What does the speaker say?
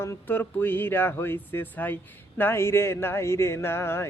অন্তর পুইরা হইছে ছাই, নাই রে নাই রে নাই।